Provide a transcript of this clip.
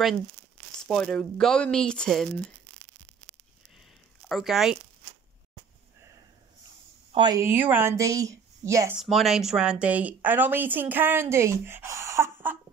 Friend Spider, go and meet him. Okay. Hi, are you Randy? Yes, my name's Randy, and I'm eating candy.